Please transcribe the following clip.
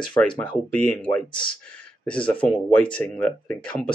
This phrase, my whole being waits. This is a form of waiting that encompasses